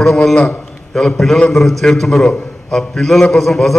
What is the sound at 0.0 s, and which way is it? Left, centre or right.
Speech, centre.